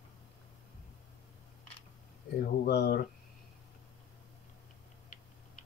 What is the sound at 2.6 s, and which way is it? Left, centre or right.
Speech, left.